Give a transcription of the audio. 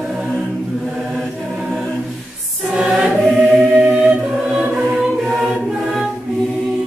Legyen, szelíden engednek.